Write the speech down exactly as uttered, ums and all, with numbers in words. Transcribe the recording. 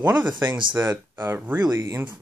One of the things that uh, really inf-